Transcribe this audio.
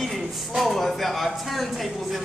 Beating slower, there are turntables in